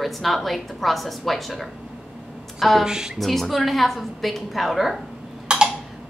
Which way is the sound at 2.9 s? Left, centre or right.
Centre.